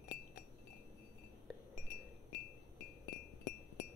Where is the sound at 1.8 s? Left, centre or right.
Left.